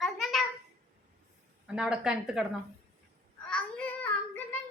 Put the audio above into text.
എന്നാ അവിടെ കനത്ത് കിടന്നോ.